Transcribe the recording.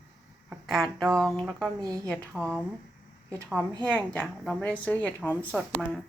ผักกาดดองแล้วก็มีเห็ดหอม เห็ดหอมแห้งจ้ะเราไม่ได้ซื้อเห็ดหอมสดมา